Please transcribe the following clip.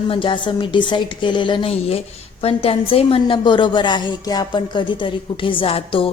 म्हणजे असं मी डिसाईड केलेलं नाही आहे, पण त्यांचंही म्हणणं बरोबर आहे की आपण कधीतरी कुठे जातो.